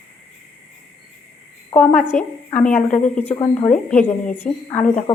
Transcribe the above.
কম আছে আমি আলুটাকে কিছুক্ষণ ধরে ভেজে নিয়েছি। আলু দেখো।